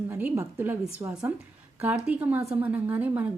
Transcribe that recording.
అని భక్తుల విశ్వాసం. కార్తీక మాసం అనగానే మనకు.